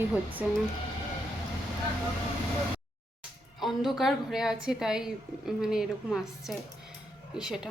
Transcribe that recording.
হচ্ছে না, অন্ধকার ঘরে আছে তাই মানে এরকম আসছে সেটা।